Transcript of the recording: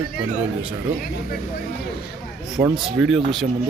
కొనుగోలు చేశారు. Funds video చూసే ముందు.